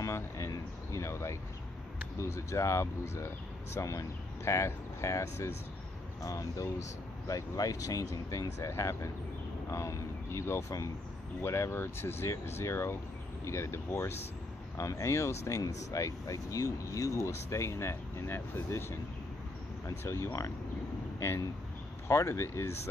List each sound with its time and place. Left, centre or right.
0.0 s a sound: left
2.1 s speech: left
3.7 s speech: left
7.2 s speech: left
14.8 s speech: left
20.0 s speech: left